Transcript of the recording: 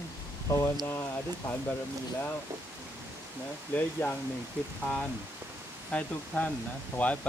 ภาวนาอธิษฐานบารมีแล้ว นะเหลืออีกอย่างหนึ่งคือทาน ให้ทุกท่านนะถวาย